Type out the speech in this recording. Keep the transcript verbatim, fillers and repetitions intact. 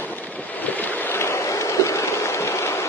(no speech)